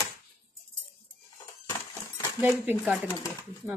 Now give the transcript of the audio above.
Baby pink காட்டுங்க அப்படியே. நான்.